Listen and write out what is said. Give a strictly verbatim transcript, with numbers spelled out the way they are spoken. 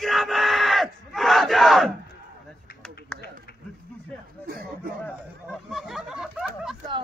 Gramy! Adrian!